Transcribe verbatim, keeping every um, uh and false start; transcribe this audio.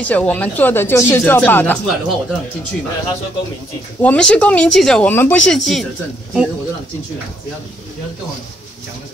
者，我们做的就是做报道。拿出来的话，我就让你进去嘛。他说公民记者，我们是公民记者，我们不是记者证，记者我就让你进去了，不要不要跟我讲那个。